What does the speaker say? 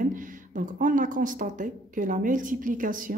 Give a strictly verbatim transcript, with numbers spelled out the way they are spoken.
Donc on a constaté que la multiplication.